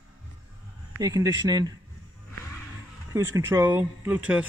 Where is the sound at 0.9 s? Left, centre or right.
Centre.